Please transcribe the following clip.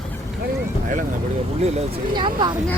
അയാളങ്ങനെ പുള്ളിയല്ലേ. ഞാൻ പറഞ്ഞ.